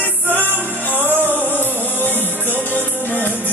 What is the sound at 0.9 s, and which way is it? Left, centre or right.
Music, right.